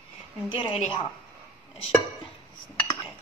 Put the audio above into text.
ندير عليها.